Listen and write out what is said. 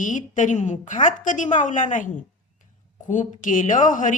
तरी मुखात कधी मावला नाही. खूप केलं हरी.